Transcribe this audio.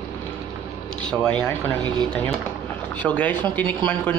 So, ayan, kung nakikita nyo. So guys, nung tinikman ko